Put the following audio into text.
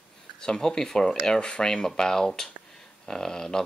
So I'm hoping for an airframe about another.